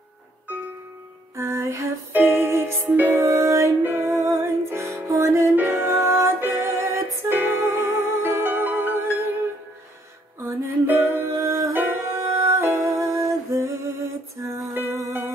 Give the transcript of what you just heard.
I have fixed my mind on another time, on another time.